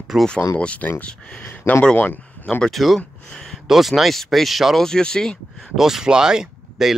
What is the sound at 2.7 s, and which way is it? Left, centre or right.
Speech, centre.